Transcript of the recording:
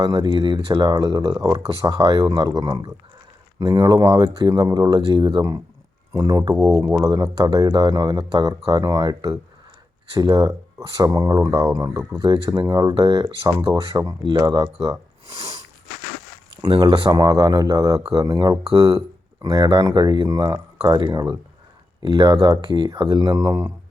എന്ന രീതിയിൽ ചില ആളുകൾ അവർക്ക് സഹായവും നൽകുന്നുണ്ട്. നിങ്ങളും ആ വ്യക്തിയും തമ്മിലുള്ള ജീവിതം മുന്നോട്ട് പോകുമ്പോൾ അതിനെ തടയിടാനോ അതിനെ തകർക്കാനോ ആയിട്ട് ചില ശ്രമങ്ങളുണ്ടാകുന്നുണ്ട്. പ്രത്യേകിച്ച് നിങ്ങളുടെ സന്തോഷം ഇല്ലാതാക്കുക, നിങ്ങളുടെ സമാധാനം ഇല്ലാതാക്കുക, നിങ്ങൾക്ക് നേടാൻ കഴിയുന്ന കാര്യങ്ങൾ ഇല്ലാതാക്കി അതിൽ നിന്നും.